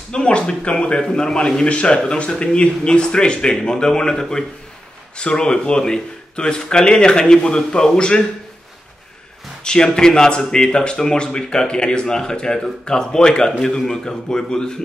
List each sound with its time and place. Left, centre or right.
0.1 s speech: centre
9.9 s speech: centre